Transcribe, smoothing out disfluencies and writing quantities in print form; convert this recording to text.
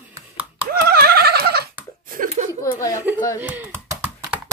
피부가 약간.